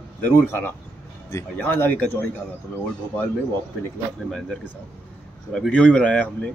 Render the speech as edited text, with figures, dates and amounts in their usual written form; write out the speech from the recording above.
ज़रूर खाना जी। और यहाँ जाके कचौड़ी खाना। तो मैं ओल्ड भोपाल में वॉक पे निकला अपने मैनेजर के साथ, थोड़ा वीडियो भी बनाया हमने।